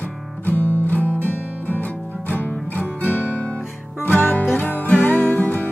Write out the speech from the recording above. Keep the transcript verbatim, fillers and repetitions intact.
Rocking around.